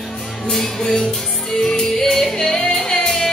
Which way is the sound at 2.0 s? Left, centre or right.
Centre.